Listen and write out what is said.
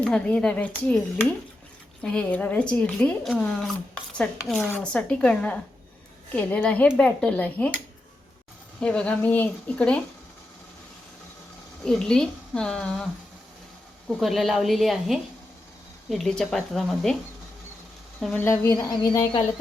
झाली रव्याची इडली. हे रव्याची इडली साठी केलेलं हे बॅटल आहे. हे बघा, मी इकडे इडली कुकरला लावलेली आहे इडलीच्या पात्रामध्ये. तर म्हणलं विनायक आलं तर.